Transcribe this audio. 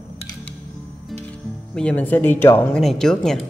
Bây giờ mình sẽ đi trộn cái này trước nha.